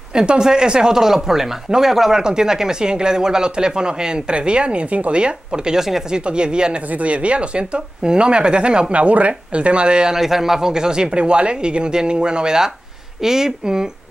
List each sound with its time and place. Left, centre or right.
0.1 s speech: centre
6.9 s speech: right
10.1 s speech: centre